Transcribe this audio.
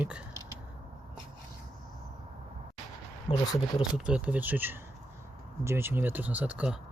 Można sobie po prostu tutaj odpowietrzyć 9 mm nasadka.